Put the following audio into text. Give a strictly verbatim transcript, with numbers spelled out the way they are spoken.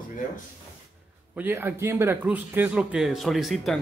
Videos. Oye, aquí en Veracruz, ¿qué es lo que solicitan?